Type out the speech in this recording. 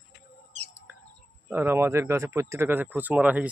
আর আমাদের গাছে প্রত্যেকটা গাছে খুচ মারা হয়ে গেছে।